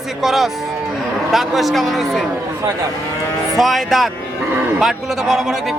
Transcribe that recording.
করস। দাঁত বয়স কেমন হয়েছে? 6 দাঁত। বাটগুলো তো বড় বড়।